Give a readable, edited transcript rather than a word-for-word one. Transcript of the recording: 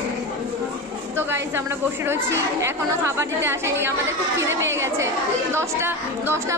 তো গাইজ আমরা বসে রয়েছি, এখনো খাবার দিতে আসেনি, আমাদের খুব খিদে পেয়ে গেছে। 10টা।